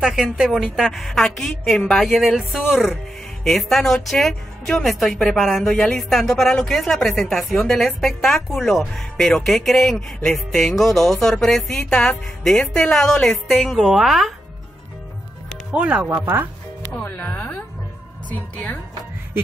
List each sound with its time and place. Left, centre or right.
0.0 s a woman's voice: centre
3.4 s a man's voice: centre
15.7 s speech: right
17.0 s speech: left